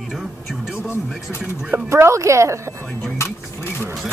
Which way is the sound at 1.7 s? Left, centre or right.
Right.